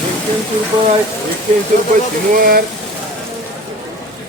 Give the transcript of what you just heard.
81 रुपये, 81 रुपये सिल्वर.